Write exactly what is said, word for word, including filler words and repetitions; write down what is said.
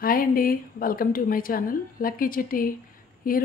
Hi అండి, welcome to my channel Lucky Chitti. ఈ.